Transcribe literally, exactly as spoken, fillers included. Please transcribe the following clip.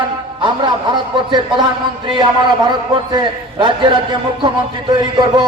আমরা ভারতবর্ষের প্রধানমন্ত্রী, আমরা ভারতবর্ষে রাজ্যে রাজ্যে মুখ্যমন্ত্রী তৈরি করব।